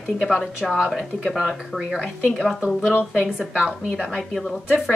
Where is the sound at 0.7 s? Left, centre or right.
Centre.